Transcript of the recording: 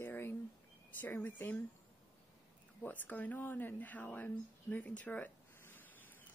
Sharing with them what's going on and how I'm moving through it.